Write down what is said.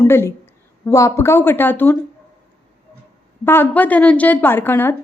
पुंडलिक, वापगाव गटातून भागवत धनंजय द्वारकानाथ.